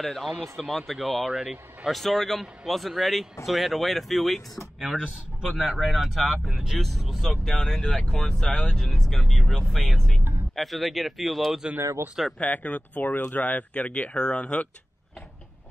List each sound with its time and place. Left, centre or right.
0.0 s speech: centre
1.9 s a man's voice: centre
12.4 s speech: left